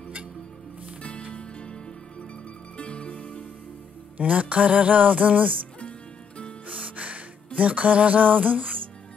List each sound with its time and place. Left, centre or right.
1.3 s music: left
2.8 s music: left
4.2 s music: right
5.8 s music: left
6.7 s music: right